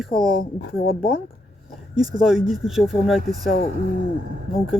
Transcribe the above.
Їхала у Приватбанк і сказали, ідіть лучше оформляйтеся на.